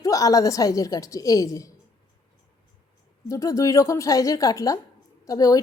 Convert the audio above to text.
একটু আলাদা সাইজের কাটছি। এই যে দুটো দুই রকম সাইজের কাটলাম, তবে ওই।